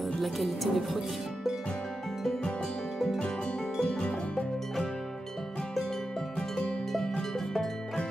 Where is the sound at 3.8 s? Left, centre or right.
Left.